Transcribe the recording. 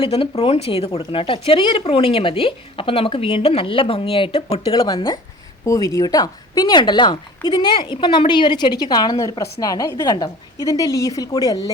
ഇതൊന്ന് പ്രൂൺ ചെയ്ത് കൊടുക്കണം കേട്ടോ. ചെറിയൊരു പ്രൂണിങ് മതി. അപ്പം നമുക്ക് വീണ്ടും നല്ല ഭംഗിയായിട്ട് പൊട്ടുകൾ വന്ന് പൂ വിരിയും കേട്ടോ. പിന്നെ ഉണ്ടല്ലോ, ഇതിന് ഇപ്പം നമ്മുടെ ഈ ഒരു ചെടിക്ക് കാണുന്ന ഒരു പ്രശ്നമാണ് ഇത് കണ്ടോ, ഇതിന്റെ ലീഫിൽ കൂടി എല്ലാം.